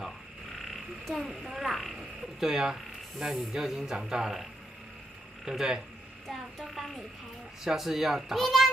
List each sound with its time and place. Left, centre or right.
0.6 s speech: centre
6.2 s a child's voice: centre